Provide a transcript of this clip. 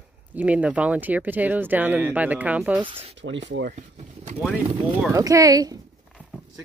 You mean the volunteer potatoes down by the compost? 24. 24. Okay.